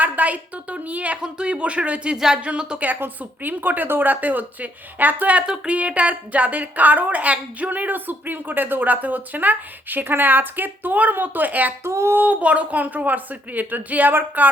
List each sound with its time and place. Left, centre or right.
0.0 s a woman's voice: right
2.1 s speech: centre
3.0 s a woman's voice: right
11.8 s a sound: right
12.1 s a woman's voice: right